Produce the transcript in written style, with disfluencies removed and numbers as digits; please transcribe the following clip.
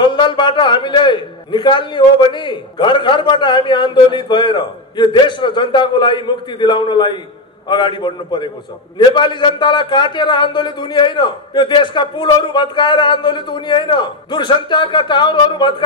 दलदलबाट हामीले निकाल्ने हो भने घर घरबाट हामी आन्दोलित भएर यो देश र जनताको लागि मुक्ति दिलाउनलाई अगाडि बढ्नु परेको छ। नेपाली जनतालाई काटेर आन्दोलित हुने होइन, यो देशका पुलहरू भत्काएर आन्दोलित हुने होइन, दूरसञ्चारका टावरहरू भत्काएर।